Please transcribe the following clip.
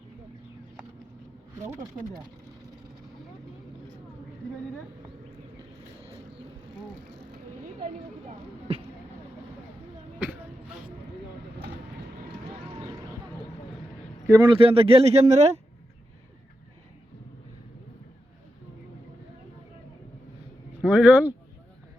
কি মনে তুই আনতে গেলি কেমনে রে মনিরুল?